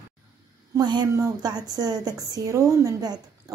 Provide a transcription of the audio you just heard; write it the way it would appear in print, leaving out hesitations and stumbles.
المهم وضعت داك ال sirop، من بعد.